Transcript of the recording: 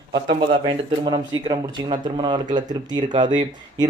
19வது point, திருமணம் சீக்கிரம் முடிச்சிங்கன்னா திருமண வாழ்க்கையில் திருப்தி இருக்காது.